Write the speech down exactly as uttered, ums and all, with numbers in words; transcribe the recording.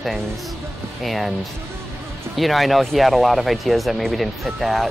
Things. And, you know, I know he had a lot of ideas that maybe didn't fit that.